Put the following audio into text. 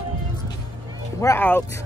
We're out.